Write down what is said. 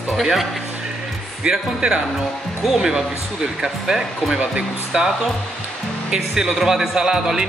Storia. Vi racconteranno come va vissuto il caffè, come va degustato e se lo trovate salato all'inizio.